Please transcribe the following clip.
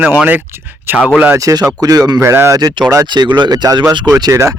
অনেক ছাগল আছে, সব কিছু ভেড়া আছে, চড়াচ্ছে, এগুলো চাষবাস করছে এরা।